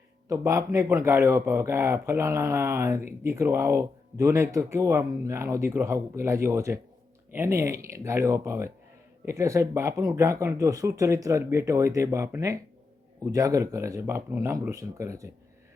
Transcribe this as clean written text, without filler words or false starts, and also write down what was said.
તો બાપને પણ ગાળ્યો અપાવે કે આ ફલાણાના દીકરો આવો જોને તો કેવો આમ આનો દીકરો હાવ પેલા જેવો છે, એને ગાળ્યો અપાવે. એટલે સાહેબ, બાપનું ઢાંકણ જો સુચરિત્ર બેટો હોય તે બાપને ઉજાગર કરે છે, બાપનું નામ રોશન કરે છે.